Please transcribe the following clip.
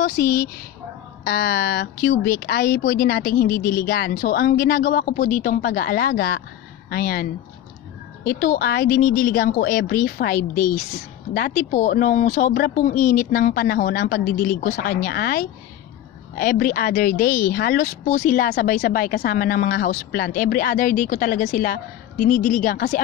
Si cubic ay pwede nating hindi diligan. So, ang ginagawa ko po ditong pag-aalaga, ayan, ito ay dinidiligan ko every 5 days. Dati po, nung sobra pong init ng panahon, ang pagdidilig ko sa kanya ay every other day. Halos po sila sabay-sabay kasama ng mga houseplant. Every other day ko talaga sila dinidiligan kasi.